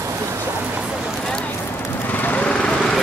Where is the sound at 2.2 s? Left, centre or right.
Left.